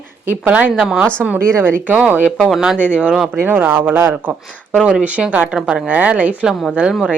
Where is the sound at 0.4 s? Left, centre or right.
Right.